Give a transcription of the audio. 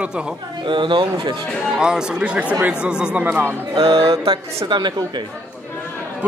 Do toho? No, můžeš. Ale co když nechci být zaznamenán? Tak se tam nekoukej.